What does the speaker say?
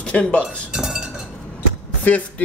10 bucks. 50.